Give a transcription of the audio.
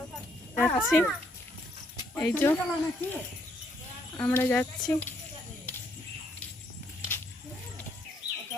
যাচ্ছি, এই যে আমরা যাচ্ছি।